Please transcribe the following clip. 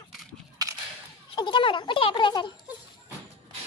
ଦିଟା ମୋର ଉଠି ଏପଟକୁ ଆସ।